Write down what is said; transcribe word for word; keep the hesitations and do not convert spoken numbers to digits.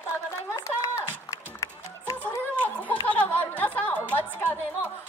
とうございました。さあ、それではここからは皆さんお待ちかねの。